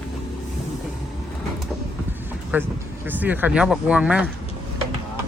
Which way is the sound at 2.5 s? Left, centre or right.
Centre.